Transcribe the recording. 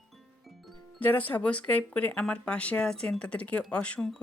যারা সাবস্ক্রাইব করে আমার পাশে আছেন তাদেরকে অসংখ্য।